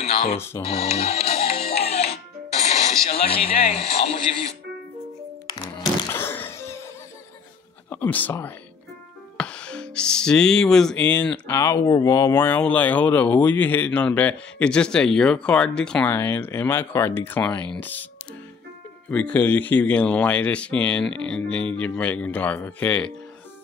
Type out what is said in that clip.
Close to home. It's your lucky day. I'm gonna give you. I'm sorry. She was in our Walmart. I was like, hold up, who are you hitting on the back? It's just that your card declines and my card declines. Because you keep getting lighter skin and then you get bright and dark. Okay.